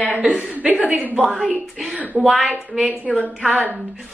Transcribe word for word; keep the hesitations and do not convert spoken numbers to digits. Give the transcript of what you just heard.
Because it's white. White makes me look tanned.